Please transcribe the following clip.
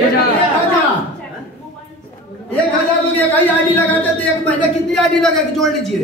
1000 लोग एक ही आईडी लगाते तो एक महीने कितनी आईडी लगेगी जोड़ लीजिए।